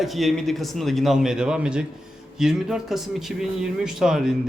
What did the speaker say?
Belki 27 Kasım'da da yine almaya devam edecek. 24 Kasım 2023 tarihinde.